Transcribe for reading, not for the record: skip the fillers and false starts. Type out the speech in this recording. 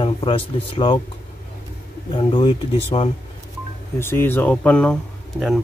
Then press this lock and do it this one. You see is open now. Then.